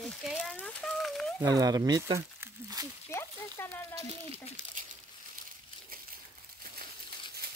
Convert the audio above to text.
Es que ya no está dormida. La alarmita. Despierta está la alarmita.